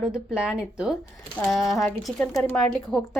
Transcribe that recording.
Plan ಇತ್ತು. ಹಾಗೆ chicken curry ಮಾಡಲಿಕ್ಕೆ ಹೋಗ್ತಾ.